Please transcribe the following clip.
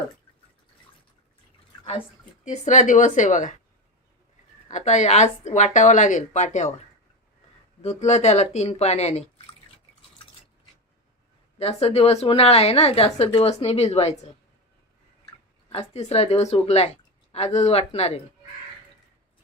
आज तिसरा दिवस आहे बघा. आता आज वाटावं लागेल पाट्यावर. धुतलं त्याला तीन पाण्याने. जास्त दिवस उन्हाळा आहे ना, जास्त दिवस नाही भिजवायचं. आज तिसरा दिवस उगलाय, आजच वाटणार आहे मी.